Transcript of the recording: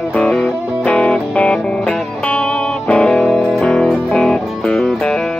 (no speech)